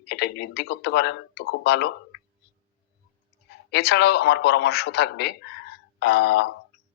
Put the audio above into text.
এটা বৃদ্ধি করতে পারেন তো খুব ভালো। এছাড়াও আমার পরামর্শ থাকবে।